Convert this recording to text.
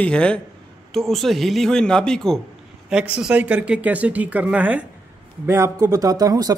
है तो उस हिली हुई नाभि को एक्सरसाइज करके कैसे ठीक करना है मैं आपको बताता हूँ।